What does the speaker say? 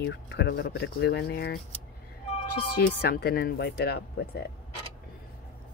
You put a little bit of glue in there. Just use something and wipe it up with it.